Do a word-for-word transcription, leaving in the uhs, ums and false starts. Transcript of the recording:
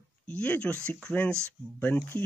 ये जो सीक्वेंस बनती।